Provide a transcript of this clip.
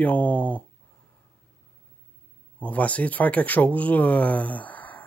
On va essayer de faire quelque chose.